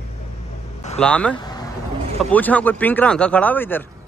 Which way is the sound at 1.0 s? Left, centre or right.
Centre.